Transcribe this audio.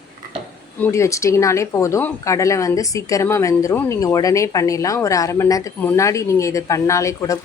மூடி வச்சிட்டிங்கனாலே போதும், கடலை வந்து சீக்கிரமாக வெந்துடும். நீங்கள் உடனே பண்ணிடலாம். ஒரு அரை மணி நேரத்துக்கு முன்னாடி நீங்கள் இதை பண்ணாலே கூட.